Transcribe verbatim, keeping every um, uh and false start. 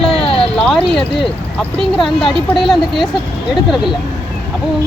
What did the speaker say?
Lorry அது அப்படிங்கிற அந்த அடிப்படையில் அந்த கேஸை எடுக்கிறது இல்லை. அப்போ.